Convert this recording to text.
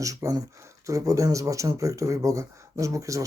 Naszych planów, które podajemy zobaczymy projektowi Boga. Nasz Bóg jest.